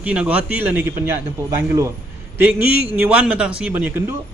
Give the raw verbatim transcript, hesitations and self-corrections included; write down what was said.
Ki na Guwahati la ne ki penya tempo Bangalore. Te ngi ngi wan mentang si ban ya kendu.